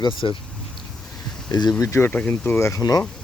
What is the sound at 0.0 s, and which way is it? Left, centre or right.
Speech, left.